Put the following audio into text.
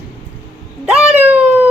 দারুণ।